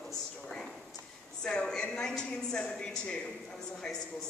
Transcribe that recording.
Story. So in 1972, I was a high school